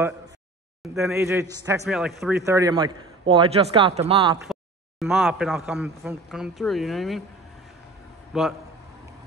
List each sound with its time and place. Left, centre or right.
0.9 s a man's voice: centre
4.5 s speech: centre
8.3 s a man's voice: centre